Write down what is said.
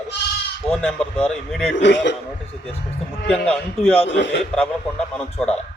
Phone number ద్వారా ఇమీడియట్గా మా నోటీస్ తీసుకొస్తే ముఖ్యంగా అంటువ్యాధులని ప్రబలకుండా మనం చూడాలి.